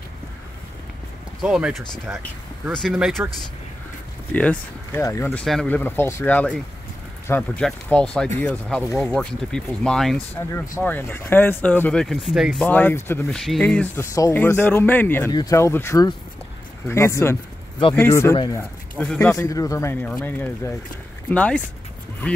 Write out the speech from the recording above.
It's all a Matrix attack. You ever seen The Matrix? Yes. Yeah, you understand that we live in a false reality? Trying to project false ideas of how the world works into people's minds. Andrew, Marian doesn't. Has a So they can stay slaves to the machines, the soulless. In the Romanian. And you tell the truth. There's nothing to do with Romania. This is nothing to do with Romania. Romania is a nice.